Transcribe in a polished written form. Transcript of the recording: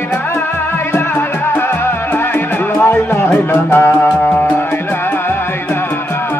La ilaha illallah.